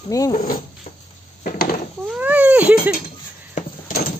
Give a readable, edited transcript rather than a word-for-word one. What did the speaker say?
เม้ง โอ้ย